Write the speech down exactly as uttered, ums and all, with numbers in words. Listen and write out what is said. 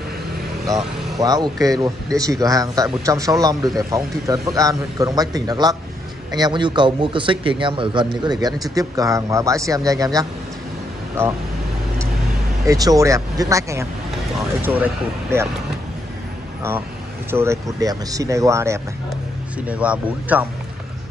Đó, quá ok luôn. Địa chỉ cửa hàng tại một trăm sáu mươi lăm đường Giải Phóng, thị trấn Phước An, huyện Krông Bách, tỉnh Đắk Lắk. Anh em có nhu cầu mua cơ xích thì anh em ở gần thì có thể ghé đến trực tiếp cửa hàng hóa bãi xem nha anh em nhé. Đó. Echo đẹp, nhức nách anh em. Đó, Echo tay cụt đẹp. Đó, Echo tay cụt đẹp này, Sinegua đẹp này. Sinegua bốn trăm.